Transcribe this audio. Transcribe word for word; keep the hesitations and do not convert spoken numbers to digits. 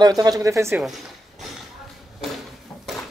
Lovitură face cu defensivă.